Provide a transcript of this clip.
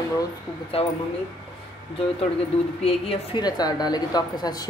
अमरूद को बचावा मम्मी जो तोड़ के दूध पिएगी और फिर अचार डालेगी, तो आपके साथ।